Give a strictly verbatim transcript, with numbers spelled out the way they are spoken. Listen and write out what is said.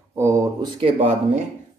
और उसके बाद में।